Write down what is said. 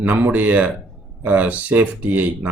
நம்முடைய சேஃப்டியை.